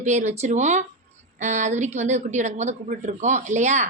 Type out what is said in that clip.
பேர் வச்சுருவோம். அது வரைக்கும் வந்து குட்டி வணக்கம் வந்து கூப்பிட்டுட்டு இருக்கோம் இல்லையா?